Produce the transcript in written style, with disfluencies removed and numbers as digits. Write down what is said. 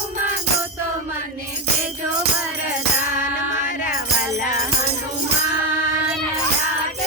માંગો તો મને દેજો વરદાન, મારા વાલા હનુમાન.